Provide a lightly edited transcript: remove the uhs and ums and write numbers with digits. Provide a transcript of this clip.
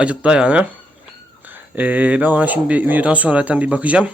Acıttı ayağını. Ben ona şimdi videodan sonra zaten bir bakacağım.